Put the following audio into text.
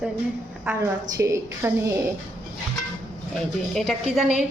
আরও আছে এখানে। এই যে এটা কি জানি?